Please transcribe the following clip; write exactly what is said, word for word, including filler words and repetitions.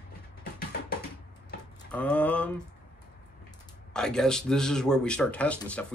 Um, I guess this is where we start testing stuff.